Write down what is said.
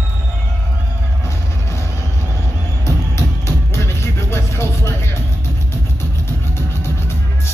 We're gonna keep it West Coast right here.